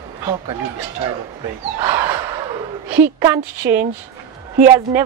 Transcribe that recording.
How can you be style of praying? He can't change. He has never.